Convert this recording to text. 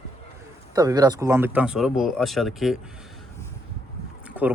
Tabii biraz kullandıktan sonra bu aşağıdaki koruma